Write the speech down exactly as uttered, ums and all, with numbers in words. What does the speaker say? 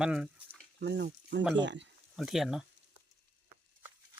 มัน มันหนุกมัน มัน เทียน มันเทียนเนาะ.